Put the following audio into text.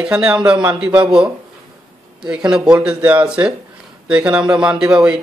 এখানে আমরা মানটি পাবো, এখানে ভোল্টেজ দেওয়া আছে, তো এখানে আমরা মানটি পাবো।